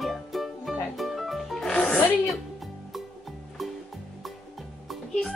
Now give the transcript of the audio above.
Okay. What do you... He's